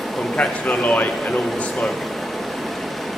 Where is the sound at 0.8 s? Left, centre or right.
Left.